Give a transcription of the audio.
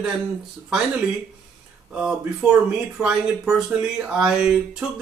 And finally, before me trying it personally, I took